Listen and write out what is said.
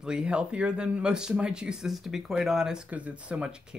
Healthier than most of my juices, to be quite honest, because it's so much kale.